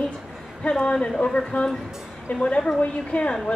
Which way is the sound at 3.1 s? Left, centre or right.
Left.